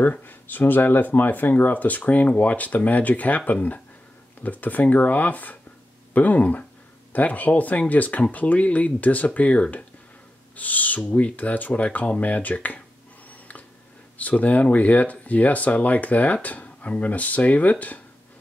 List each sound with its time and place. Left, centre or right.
0.0 s speech: left
13.3 s a sound: left
14.1 s speech: left